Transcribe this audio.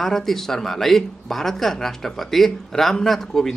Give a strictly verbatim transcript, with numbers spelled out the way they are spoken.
आरती शर्मालाई भारतका राष्ट्रपति रामनाथ कोविन्द।